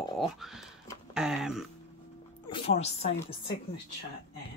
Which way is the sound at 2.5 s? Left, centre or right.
Left.